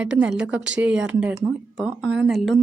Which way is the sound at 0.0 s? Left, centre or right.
Centre.